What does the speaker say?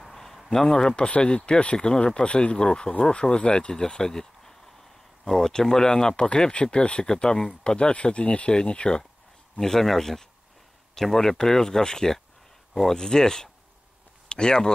Нам нужно посадить персик и нужно посадить грушу. Грушу вы знаете, где садить. Вот. Тем более она покрепче персика, там подальше от Енисея ничего не замерзнет. Тем более привез в горшке. Вот здесь яблоко.